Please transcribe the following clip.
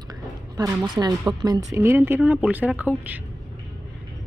Paramos en el Bookman's y miren, tiene una pulsera Coach.